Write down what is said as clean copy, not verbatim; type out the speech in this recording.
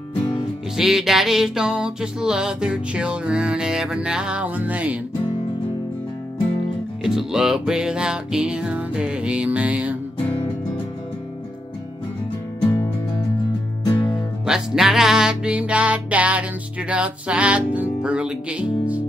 You see, daddies don't just love their children every now and then. It's a love without end, amen. Last night I dreamed I died and stood outside the pearly gates.